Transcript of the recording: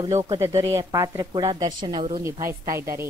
ಲೋಕದ ದೊರೆಯ ಪಾತ್ರ ಕೂಡ ದರ್ಶನ್ ಅವರು ನಿಭಾಯಿಸ್ತಾ ಇದ್ದಾರೆ.